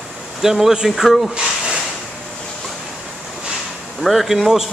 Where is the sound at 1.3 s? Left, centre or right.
Centre.